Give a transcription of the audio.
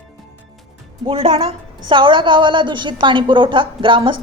बुलढाणा सावळा गावाला दूषित पाणीपुरवठा, ग्रामस्थ.